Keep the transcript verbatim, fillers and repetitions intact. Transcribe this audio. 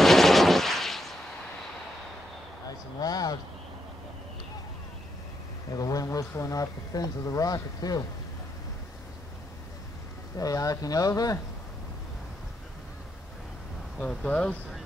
Nice and loud. Yeah, the wind whistling off the fins of the rocket too. Okay, arcing over. There it goes.